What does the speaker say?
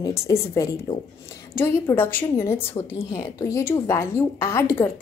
Units is very low. जो ये production units होती हैं तो ये जो वैल्यू ऐड करती